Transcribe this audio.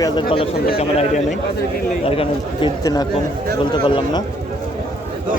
পেঁয়াজের বাজার সম্পর্কে আমার আইডিয়া নেই, তার কারণে বৃদ্ধি না কম বলতে পারলাম না।